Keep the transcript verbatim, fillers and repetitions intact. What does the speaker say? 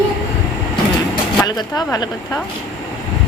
হুম, ভালো কথা, ভালো কথা।